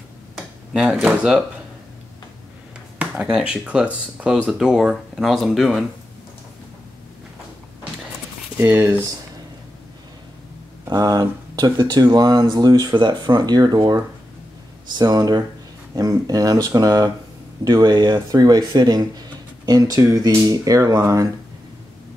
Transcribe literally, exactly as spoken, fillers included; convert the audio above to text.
Now it goes up. I can actually close, close the door, and all I'm doing is uh, took the two lines loose for that front gear door cylinder, and, and I'm just gonna do a, a three-way fitting into the air line.